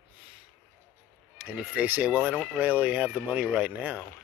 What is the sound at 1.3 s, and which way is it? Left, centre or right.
Speech, centre.